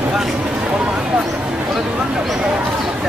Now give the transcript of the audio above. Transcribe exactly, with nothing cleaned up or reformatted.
Bang, mohon maaf Bang, boleh diulang nggak Bang?